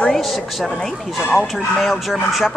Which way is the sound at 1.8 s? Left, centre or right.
Centre.